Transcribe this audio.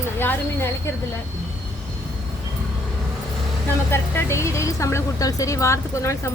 யாருமே நிலைக்கிறதில்ல. நம்ம கரெக்டாக டெய்லி டெய்லி சம்பளம் கொடுத்தாலும் சரி, வாரத்துக்கு ஒரு நாள் சம்பளம்.